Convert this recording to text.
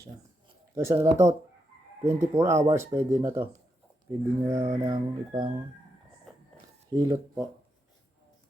Kasi ano lang to, 24 hours pwede na to. Pwede nyo nang ipang hilot po.